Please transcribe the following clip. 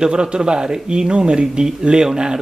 Dovrò trovare i numeri di Leonardo.